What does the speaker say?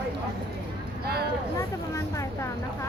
น่าจะประมาณบ่าย 3นะคะ